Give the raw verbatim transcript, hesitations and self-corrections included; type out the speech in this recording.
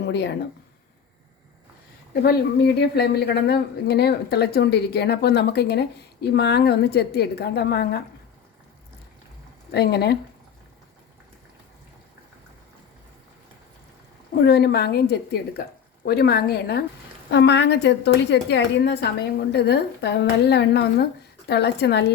കൂടിയാണ്. ഇപ്പോൾ മീഡിയം ഫ്ലെയിമിൽ കിടന്ന് ഇങ്ങനെ തിളച്ചുകൊണ്ടിരിക്കുകയാണ്. അപ്പോൾ നമുക്കിങ്ങനെ ഈ മാങ്ങ ഒന്ന് ചെത്തിയെടുക്കാം. അതാ മാങ്ങ ഇങ്ങനെ മുഴുവനും മാങ്ങയും ചെത്തിയെടുക്കുക. ഒരു മാങ്ങയാണ്. ആ മാങ്ങ ചെ തൊലി ചെത്തി അരിയുന്ന സമയം കൊണ്ട് ഇത് നല്ലവണ്ണം ഒന്ന് തിളച്ച് നല്ല.